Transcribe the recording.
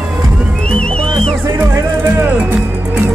Og må jeg så se nogle hænder i vejret.